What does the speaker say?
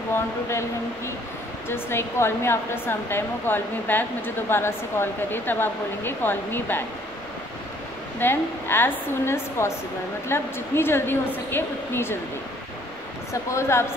Want to tell him कि just like call me after some time और call me back, मुझे दोबारा से कॉल करिए, तब आप बोलेंगे call me back. Then as soon as possible, मतलब जितनी जल्दी हो सके उतनी जल्दी। सपोज़ आपसे।